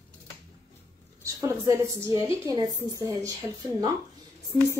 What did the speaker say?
شوفوا الغزالات ديالي، كاينه هاد السنيسله هذه شحال فنه، سنيسله.